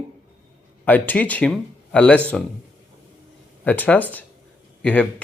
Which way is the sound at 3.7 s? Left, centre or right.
Centre.